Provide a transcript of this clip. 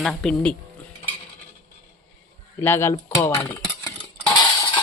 పిండి ఇలా కలుపుకోవాలి.